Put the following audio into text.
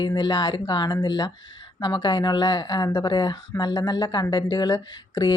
ചെയ്യുന്നില്ല, ആരും കാണുന്നില്ല. നമുക്കതിനുള്ള എന്താ പറയുക, നല്ല നല്ല കണ്ടൻറ്റുകൾ.